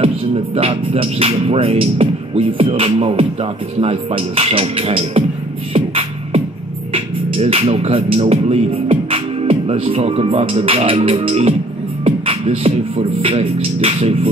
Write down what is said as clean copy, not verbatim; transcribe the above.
In the dark depths of your brain, where you feel the most darkest nights by your self-pain. Shoot. There's no cutting, no bleeding. Let's talk about the Garden of Eden. This ain't for the fakes. This ain't for